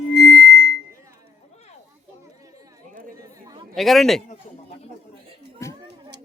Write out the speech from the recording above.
ఎగరండి.